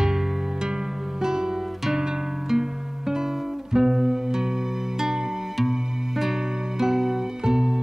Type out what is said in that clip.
(no speech)